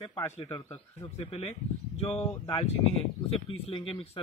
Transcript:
से 5 लीटर तक। सबसे पहले जो दालचीनी है उसे पीस लेंगे मिक्सर।